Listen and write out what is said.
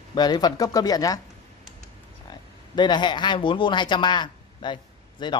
Bây giờ đến phần cấp điện nhá. Đây là hệ 24V 200A. Đây, dây đỏ.